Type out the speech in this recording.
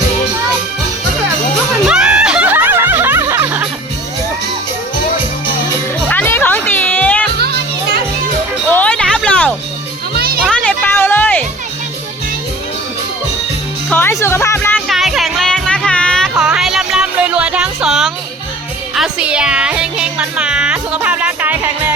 อันนี้ของตี โอ้ยดับเรา บ่ทันได้เป่าเลย ขอให้สุขภาพร่างกายแข็งแรงนะคะ ขอให้ร่ำๆรวยๆทั้งสอง อาเสี่ย เฮงๆ หมานๆ สุขภาพร่างกายแข็งแร